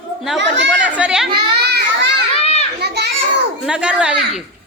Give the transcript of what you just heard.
નવ પરથી બોલો ઐશ્વર્યા. નગારું આવી ગયું.